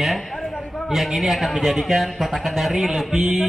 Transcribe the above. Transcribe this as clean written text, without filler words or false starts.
Yang ini akan menjadikan Kota Kendari lebih